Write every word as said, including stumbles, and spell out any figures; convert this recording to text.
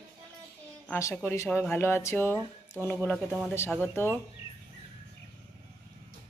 আশা করি সবাই ভালো আছো। তনু ব্লকে তোমাদের স্বাগত।